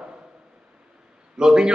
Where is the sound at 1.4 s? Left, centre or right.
Centre.